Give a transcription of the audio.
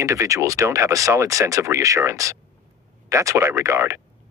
Individuals don't have a solid sense of reassurance. That's what I regard.